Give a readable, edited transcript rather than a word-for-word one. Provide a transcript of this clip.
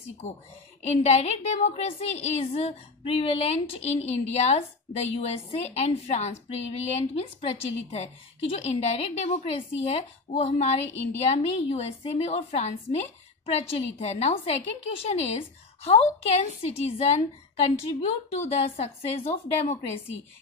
को। Indirect democracy is prevalent in India, the USA and France. Prevalent means प्रचलित है, कि जो इनडायरेक्ट डेमोक्रेसी है वो हमारे इंडिया में, यूएसए में और फ्रांस में प्रचलित है। Now second question is, how can citizen contribute to the success of democracy?